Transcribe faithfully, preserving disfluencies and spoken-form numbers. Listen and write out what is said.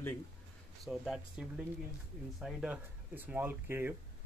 So that Shivling is inside a small cave.